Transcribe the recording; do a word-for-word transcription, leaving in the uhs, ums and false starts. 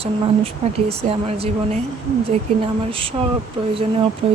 মানুষ পাঠিয়েছে আমার জীবনে, যে কিনা আমার সব প্রয়োজনে অপ্রয়োজনীয়।